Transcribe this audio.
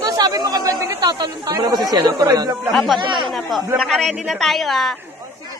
Sabi mo kay Bebe, tatalon tayo. Wala ba si Sienna? Tumalon? Apo, tumalon na po. Naka-ready na tayo ah.